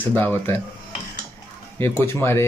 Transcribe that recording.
से दावत है। ये कुछ हमारे।